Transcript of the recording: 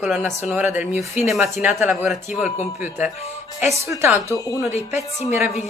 Colonna sonora del mio fine mattinata lavorativo al computer. È soltanto uno dei pezzi meravigliosi.